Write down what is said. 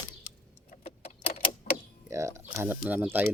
Kaya hanap na naman tayo.